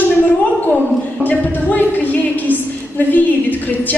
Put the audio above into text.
Кожним роком для педагогіки є якісь нові відкриття.